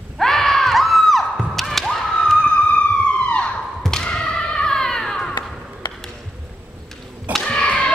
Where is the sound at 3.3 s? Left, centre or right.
Centre.